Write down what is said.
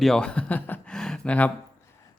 เดียว นะครับ